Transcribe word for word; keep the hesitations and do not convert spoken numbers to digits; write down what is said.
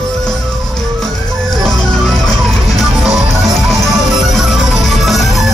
(no speech)